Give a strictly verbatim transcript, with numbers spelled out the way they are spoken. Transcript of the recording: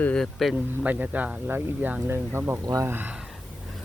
คือเป็นบรรยากาศแล้วอีกอย่างหนึ่งเขาบอกว่า